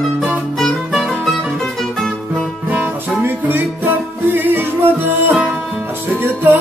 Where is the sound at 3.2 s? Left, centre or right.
Right.